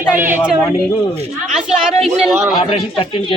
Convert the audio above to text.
Morning అసలు ఆ రోజు నేను ఆపరేషన్ 13.